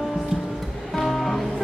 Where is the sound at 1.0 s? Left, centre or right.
Centre.